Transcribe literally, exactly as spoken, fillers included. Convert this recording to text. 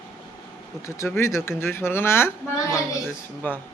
উত্তর চব্বিশ, দক্ষিণ চব্বিশ পরগনা আর বাংলাদেশ। বাহ।